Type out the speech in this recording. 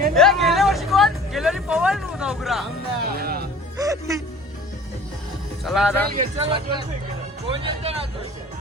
गेल्या वर्षी कोण? गेल्या वर्षी पवन होता उघरा. चला आता.